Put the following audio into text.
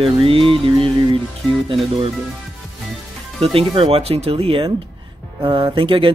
They're really, really, really cute and adorable. So thank you for watching till the end. Thank you again.